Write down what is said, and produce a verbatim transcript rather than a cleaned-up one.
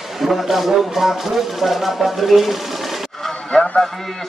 Dua tahun vakum karena pandemi. Yang tadi.